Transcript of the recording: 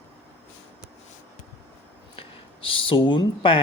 08